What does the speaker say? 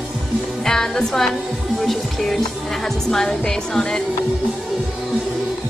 And this one, which is cute, and it has a smiley face on it.